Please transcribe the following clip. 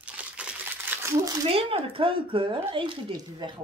We moeten weer naar de keuken. Even dit weer weg.